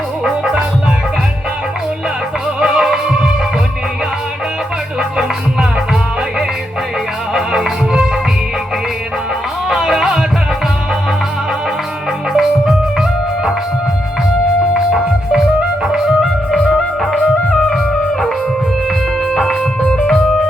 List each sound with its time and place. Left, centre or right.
2.6 s music: centre
4.9 s music: centre
7.3 s music: centre
9.6 s music: centre
12.3 s music: centre
14.9 s music: centre
16.6 s music: centre
19.3 s music: centre
19.8 s music: left